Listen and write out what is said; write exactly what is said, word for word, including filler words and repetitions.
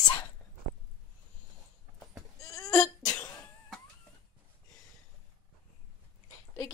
Det.